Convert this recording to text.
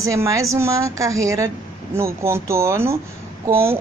Mais uma carreira no contorno com